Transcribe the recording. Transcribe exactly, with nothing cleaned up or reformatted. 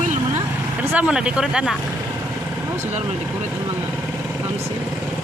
Mo na. Pero sa mo nagdecorate ana? Oh, sila man decorate ang mga council.